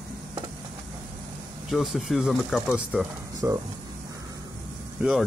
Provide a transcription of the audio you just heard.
Just the fuse and the capacitor. So yeah,